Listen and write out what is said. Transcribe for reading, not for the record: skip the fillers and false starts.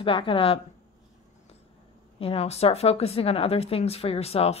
Back it up. You know, start focusing on other things for yourself.